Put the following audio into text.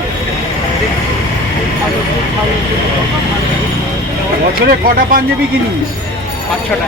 বছরে কটা পাঞ্জাবি কিনিস? 5-6টা।